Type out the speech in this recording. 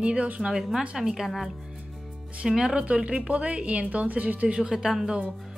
Bienvenidos una vez más a mi canal. Se me ha roto el trípode y entonces estoy sujetando